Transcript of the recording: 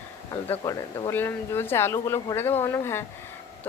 আলাদা করে। তো বললাম, বলছে আলুগুলো ভরে দেবো? বললাম হ্যাঁ। তো।